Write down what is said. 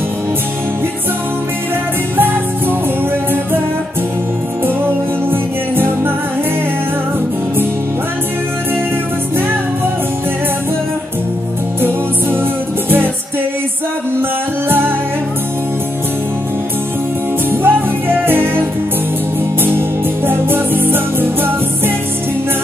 You told me that it lasts forever. Oh, and when you held my hand, I knew that it was now or never. Those were the best days of my life. Oh yeah, that was the summer of '69.